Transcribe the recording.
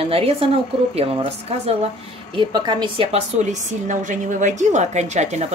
Нарезана укроп, я вам рассказывала. И пока я по соли сильно уже не выводила окончательно,